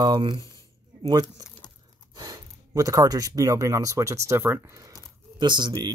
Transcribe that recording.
With the cartridge, you know, being on the Switch, it's different. This is the